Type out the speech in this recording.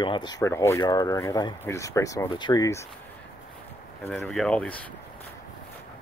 Don't have to spray the whole yard or anything. We just spray some of the trees. And then we got all these